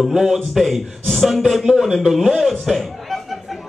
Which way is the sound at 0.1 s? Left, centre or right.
Centre.